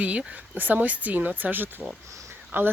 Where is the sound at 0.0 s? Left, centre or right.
Right.